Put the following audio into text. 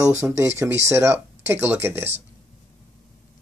Some things can be set up. Take a look at this.